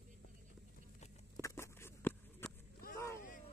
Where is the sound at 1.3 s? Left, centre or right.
Centre.